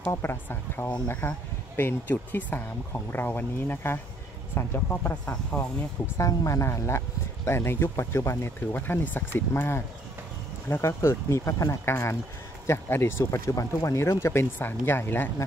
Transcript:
พ่อปราสาททองนะคะ เป็นจุดที่ 3 ของเราวันนี้นะคะศาลเจ้าพ่อปราสาททองเนี่ยถูกสร้างมานานละ แต่ในยุคปัจจุบันเนี่ยถือว่าท่านศักดิ์สิทธิ์มาก แล้วก็เกิดมีพัฒนาการจากอดีตสู่ปัจจุบันทุกวันนี้เริ่มจะเป็นศาลใหญ่แล้วนะ